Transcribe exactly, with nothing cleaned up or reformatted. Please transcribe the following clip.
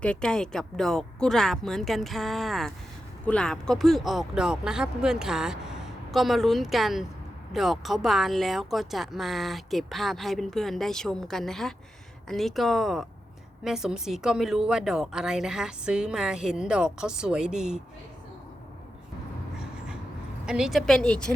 ใกล้ๆกับดอกกุหลาบเหมือนกันค่ะ กุหลาบก็เพิ่งออกดอกนะคะเพื่อนๆค่ะ ก็มาลุ้นกันดอกเขาบานแล้วก็จะมาเก็บภาพให้เพื่อนๆได้ชมกันนะคะ อันนี้ก็ แม่สมศรีก็ไม่รู้ว่าดอกอะไรนะคะ ซื้อมาเห็นดอกเขาสวยดี อันนี้จะเป็นอีกช